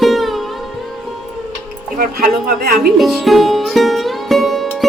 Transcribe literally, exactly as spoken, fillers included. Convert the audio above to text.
এবার ভালোভাবে আমি মিশিয়ে নিচ্ছি।